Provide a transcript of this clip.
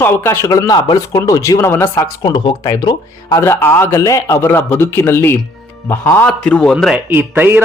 ಅವಕಾಶಗಳನ್ನ ಬಳಸ್ಕೊಂಡು ಜೀವನವನ್ನ ಸಾಗಿಸ್ಕೊಂಡು ಹೋಗ್ತಾ ಇದ್ರು. ಆದ್ರೆ ಆಗಲೇ ಅವರ ಬದುಕಿನಲ್ಲಿ ಮಹಾ ತಿರುವು ಅಂದ್ರೆ ಈ.